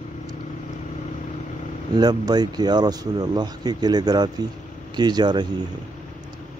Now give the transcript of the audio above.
लब्बैक या रसूल अल्लाह की कैलीग्राफी की जा रही है।